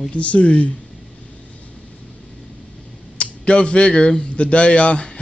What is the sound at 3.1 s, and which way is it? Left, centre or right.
Speech, left.